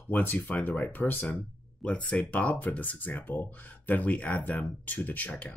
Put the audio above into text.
Once you find the right person, let's say Bob for this example, then we add them to the checkout.